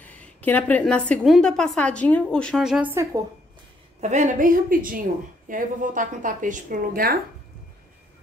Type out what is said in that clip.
Que na segunda passadinha o chão já secou. Tá vendo? É bem rapidinho, ó. E aí eu vou voltar com o tapete pro lugar.